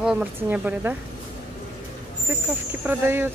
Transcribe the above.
В Walmart не были, да? Тыковки продают.